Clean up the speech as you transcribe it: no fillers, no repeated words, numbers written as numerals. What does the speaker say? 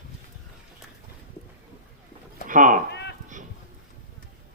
हाँ।